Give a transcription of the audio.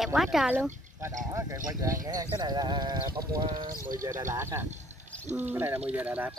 Đẹp quá trời luôn. Hoa đỏ rồi hoa vàng nha. Cái này là bông hoa 10 giờ Đà Lạt à. Ừ. Cái này là 10 giờ Đà Lạt.